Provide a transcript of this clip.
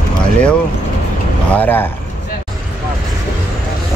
Valeu? Bora!